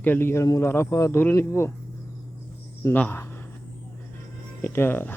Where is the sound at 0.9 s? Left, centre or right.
Left.